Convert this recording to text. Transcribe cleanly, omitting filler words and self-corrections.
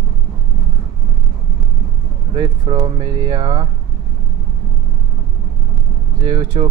Read from media YouTube.